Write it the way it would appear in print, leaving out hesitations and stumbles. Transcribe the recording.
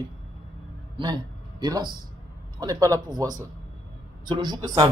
Mais, hélas, on n'est pas là pour voir ça. C'est le jour que ça